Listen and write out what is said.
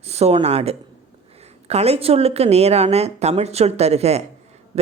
சோநாடு. கலைச்சொல்லுக்கு நேரான தமிழ்ச்சொல் தருக.